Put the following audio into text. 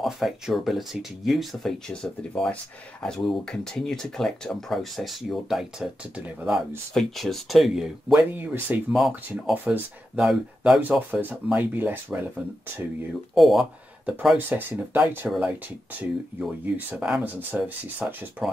Affect your ability to use the features of the device, as we will continue to collect and process your data to deliver those features to you. Whether you receive marketing offers, though those offers may be less relevant to you, or the processing of data related to your use of Amazon services such as Prime.